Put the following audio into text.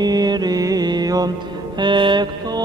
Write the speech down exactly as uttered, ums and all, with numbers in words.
Κύριον εκ.